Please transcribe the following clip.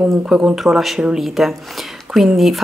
Comunque contro la cellulite, quindi.